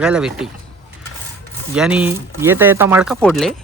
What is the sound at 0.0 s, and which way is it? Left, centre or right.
Speech, centre.